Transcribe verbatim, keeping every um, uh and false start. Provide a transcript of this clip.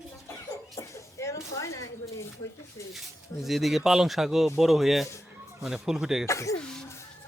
এই যে এদিকে পালং শাকও বড় হয়ে মানে ফুল ফুটে গেছে।